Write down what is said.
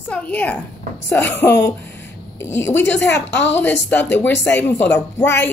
So yeah, so we just have all this stuff that we're saving for the right